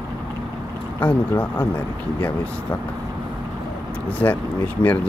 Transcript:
Anglo-Ameryki Białystok ze śmierdzącym.